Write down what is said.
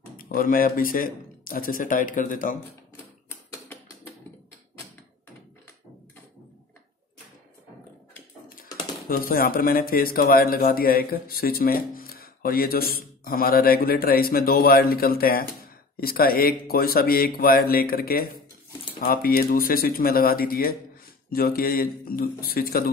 और मैं अब इसे अच्छे से टाइट कर देता हूँ। दोस्तों यहाँ पर मैंने फेस का वायर लगा दिया है एक स्विच में, और ये जो हमारा रेगुलेटर है इसमें दो वायर निकलते हैं। इसका एक कोई सा भी एक वायर लेकर के आप ये दूसरे स्विच में लगा दीजिए, जो कि ये स्विच का।